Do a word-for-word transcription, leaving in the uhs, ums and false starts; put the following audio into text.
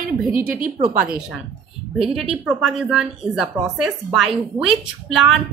Vegetative propagation. Vegetative propagation is a process by which plant.